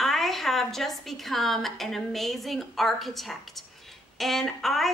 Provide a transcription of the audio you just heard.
I have just become an amazing architect, and I